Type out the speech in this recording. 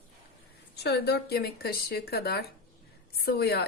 Şöyle 4 yemek kaşığı kadar sıvı yağ.